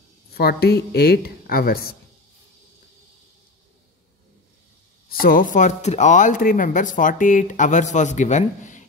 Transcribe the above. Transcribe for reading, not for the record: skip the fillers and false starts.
48 hours. So for all three members, 48 hours was given.